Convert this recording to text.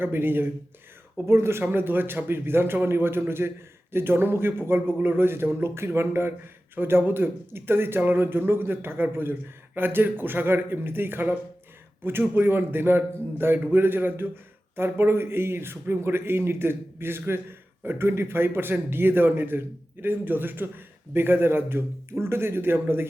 বেরিয়ে যাবে। উপরন্তু সামনে 2026 বিধানসভা নির্বাচন রয়েছে, যে জনমুখী প্রকল্পগুলো রয়েছে যেমন লক্ষ্মীর ভাণ্ডার সহ যাবতীয় ইত্যাদি চালানোর জন্যও কিন্তু টাকার প্রয়োজন। রাজ্যের কোষাগার এমনিতেই খারাপ, প্রচুর পরিমাণ দেনার দায়ে ডুবে রয়েছে রাজ্য। তারপরেও এই সুপ্রিম কোর্টের এই নির্দেশ, বিশেষ করে 25% ডিএ দেওয়ার নির্দেশ, এটা কিন্তু যথেষ্ট বেকায়দা রাজ্য। উল্টো দিয়ে যদি আমরা দেখি।